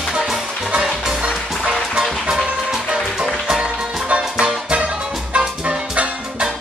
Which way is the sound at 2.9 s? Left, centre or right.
Centre.